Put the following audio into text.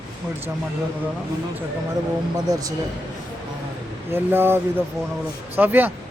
മേടിച്ചാൻ വേണ്ടി വന്നതാണ്. ചെക്കന്മാർ പോകുമ്പോൾ ദർസിൽ എല്ലാവിധ ഫോണുകളും. സഫിയ.